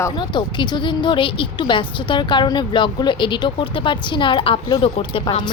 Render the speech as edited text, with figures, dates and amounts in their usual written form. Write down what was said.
জানো তো, কিছুদিন ধরে একটু ব্যস্ততার কারণে ব্লগগুলো এডিটও করতে পারছি না আর আপলোডও করতে পারছি।